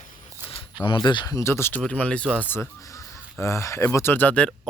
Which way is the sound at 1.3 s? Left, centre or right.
Left.